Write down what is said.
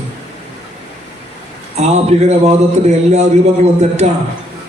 ആ ഭീകരവാദത്തിന്റെ എല്ലാ രൂപങ്ങളും തെറ്റാണ്.